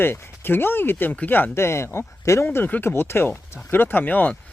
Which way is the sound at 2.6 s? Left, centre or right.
Left.